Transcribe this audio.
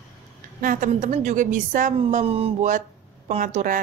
Nah, teman-teman juga bisa membuat pengaturan.